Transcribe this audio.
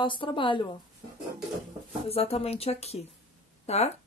Nosso trabalho, ó. Exatamente aqui, tá?